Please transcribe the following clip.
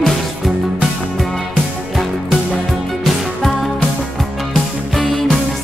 Mes cheveux noirs, la couleur qui nous sépare, qui nous.